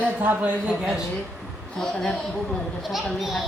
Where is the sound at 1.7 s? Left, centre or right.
Centre.